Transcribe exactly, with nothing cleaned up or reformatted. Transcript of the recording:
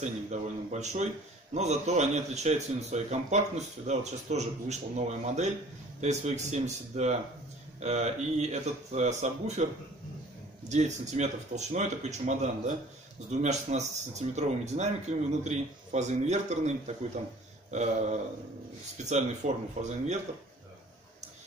Ценник довольно большой, но зато они отличаются именно своей компактностью. Да, вот сейчас тоже вышла новая модель ти эс ви икс семьдесят ди эй, и этот сабвуфер девять сантиметров толщиной, такой чемодан, да, с двумя шестнадцатисантиметровыми динамиками внутри, фазоинверторный, такой там, э, специальной формы фазоинвертор.